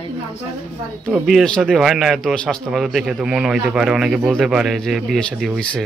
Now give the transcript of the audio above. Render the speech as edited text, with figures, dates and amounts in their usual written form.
তো বিয়ের শাদী হয় না, তো স্বাস্থ্য ভালো দেখে তো মনে হইতে পারে, অনেকে বলতে পারে যে বিয়ে শাদী হইছে।